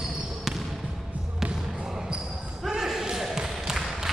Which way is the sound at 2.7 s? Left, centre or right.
Centre.